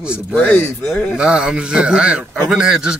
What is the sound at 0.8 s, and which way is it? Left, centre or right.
Speech, centre.